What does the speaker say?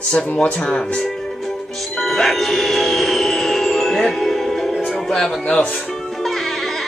7 more times. Yeah, let's hope I have enough.